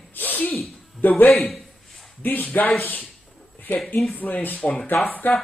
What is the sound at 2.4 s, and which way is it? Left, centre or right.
Speech, left.